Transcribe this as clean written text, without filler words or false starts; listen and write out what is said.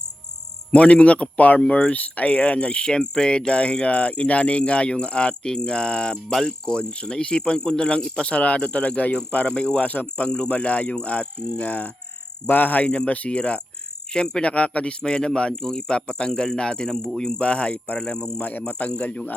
Morning mga ka-farmers, ayan, syempre dahil inanay nga yung ating balkon, so naisipan ko na lang ipasarado talaga yung para maiwasan pang lumala yung ating bahay na masira. Syempre nakakadismaya naman kung ipapatanggal natin ang buo yung bahay para lamang matanggal yung